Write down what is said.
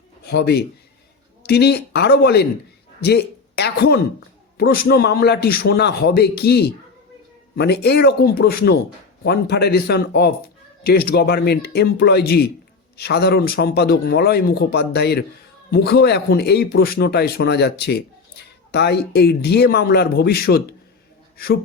হবে। তিনি আরও বলেন যে এখন প্রশ্ন, মামলাটি শোনা হবে কি? মানে এই রকম প্রশ্ন Confederation of State Government Employees সাধারণ সম্পাদক মলয় মুখোপাধ্যায়ের মুখেও এখন এই প্রশ্নটাই শোনা যাচ্ছে। তাই এই ডিএ মামলার ভবিষ্যৎ।